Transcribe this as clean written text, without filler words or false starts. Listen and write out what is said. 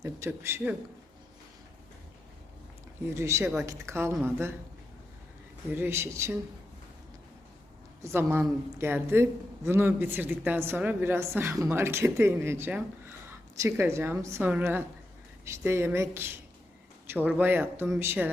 Yapacak bir şey yok. Yürüyüşe vakit kalmadı. Yürüyüş için zaman geldi. Bunu bitirdikten sonra biraz sonra markete ineceğim. Çıkacağım. Sonra işte yemek, çorba yaptım, bir şeyler.